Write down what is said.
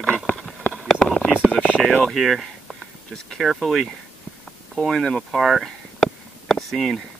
These little pieces of shale here, just carefully pulling them apart and seeing